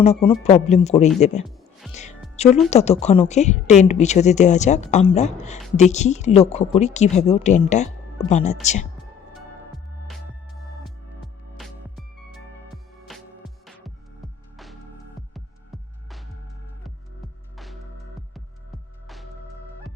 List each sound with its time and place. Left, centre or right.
0.0 s a woman's voice: left
10.1 s music: centre
19.0 s music: centre